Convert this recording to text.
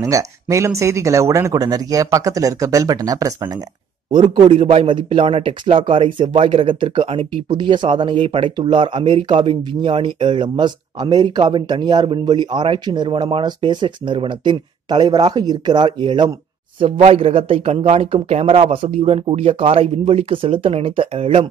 மேலும் செய்திகளை உடனுக்குடன் அறிய பக்கத்துல இருக்க பெல் பட்டனை பிரஸ் பண்ணுங்க. 1 கோடி ரூபாய் மதிப்பிலான டெஸ்லா காரை செவ்வாய் கிரகத்திற்கு அனுப்பி புதிய சாதனையை படைத்துள்ளார் அமெரிக்காவின் விஞ்ஞானி எலன் மஸ்க். அமெரிக்காவின் தனியார் விண்வெளி ஆராய்ச்சி நிறுவனமான ஸ்பேஸ் எக்ஸ் நிறுவனத்தின் தலைவராக இருக்கிறார் ஏலம். செவ்வாய் கிரகத்தை கண்காணிக்கும் கேமரா வசதியுடன் கூடிய காரை விண்வெளிக்கு செலுத்த நினைத்த ஏலம்.